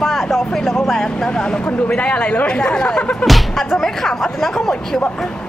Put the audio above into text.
ว่า dolphin แล้วก็แวกนะคะแล้ว คนดูไม่ได้อะไรเลย ไม่ได้อะไร อาจจะไม่ขำอาจจะนั่งขมวดคิ้วแบบอ่ะ